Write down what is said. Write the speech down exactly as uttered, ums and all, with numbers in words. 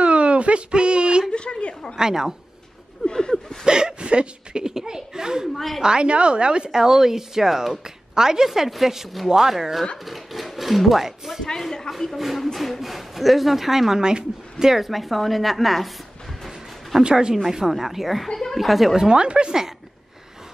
Fish pee. I'm just trying to get off. I know. Fish pee. Hey, that was my idea. I know, that was Ellie's joke. I just said fish water. What? What time is it? Hockey going on soon? There's no time on my, there's my phone in that mess. I'm charging my phone out here because it was one percent.